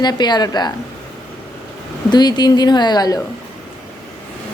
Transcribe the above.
না পেয়ারাটা, 2-3 দিন হয়ে গেল।